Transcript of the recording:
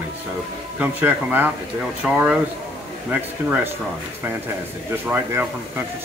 So come check them out. It's El Charro's Mexican Restaurant. It's fantastic. Just right down from the country